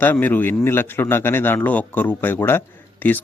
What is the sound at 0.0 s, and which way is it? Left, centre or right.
Speech, left.